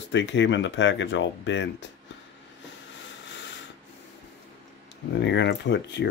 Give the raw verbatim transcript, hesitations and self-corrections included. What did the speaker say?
They came in the package all bent. Then you're gonna put your